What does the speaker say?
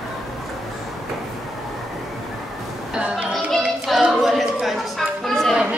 What Hezekiah just said. What is it?